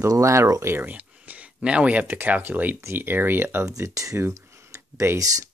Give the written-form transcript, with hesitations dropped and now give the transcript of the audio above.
The lateral area. Now we have to calculate the area of the two base.